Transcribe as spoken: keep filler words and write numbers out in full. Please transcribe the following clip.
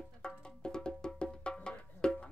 (no speech)